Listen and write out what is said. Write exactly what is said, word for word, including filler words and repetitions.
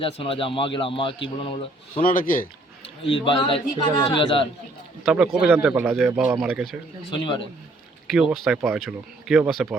যা শোনা যা মা গেলাম, মা কি বলো না বলো। সোনাটা কে? এই বা- ঠিকাদার। তারপরে কবে জানতে পারলা যে বাবা মারা গেছে? শনিবারে। কি অবস্থায় পাওয়া ছিল? কি অবস্থায় পাওয়া?